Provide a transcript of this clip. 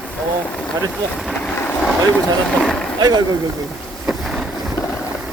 어, 잘했어. 아이고, 잘한다. 아이고, 아이고, 아이고, 아이고.